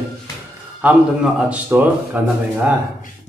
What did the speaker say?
हम दोनों आज तो खाना खाएगा।